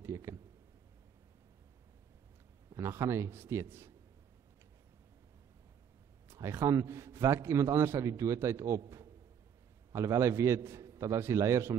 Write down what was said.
Beteken. En dan gaan hy steeds. Hy gaan wek iemand anders uit die dood uit op, alhoewel hy weet dat as die leiers hom